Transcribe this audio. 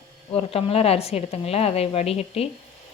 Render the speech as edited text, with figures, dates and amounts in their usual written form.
ஒரு டம்ளர் அரிசி எடுத்துங்களா, அதை வடிகட்டி.